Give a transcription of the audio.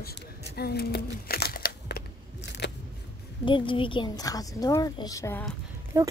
En dit weekend gaat het door, dus.